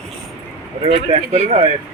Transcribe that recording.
ওটা প্যাক করে দাও।